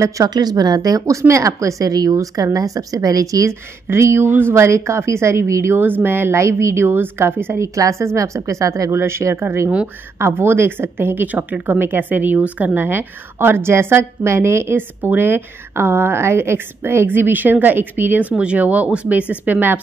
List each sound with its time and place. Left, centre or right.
0.3 s speech: right
3.9 s a woman's voice: right
5.8 s a woman's voice: right
7.6 s a woman's voice: right
8.9 s a woman's voice: right